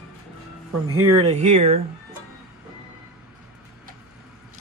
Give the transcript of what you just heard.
From here to here.